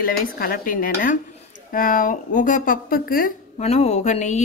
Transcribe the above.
ఇలా వేసి కలపటిండాను. ఒక పప్పుకు మనం ఒక నెయ్యి.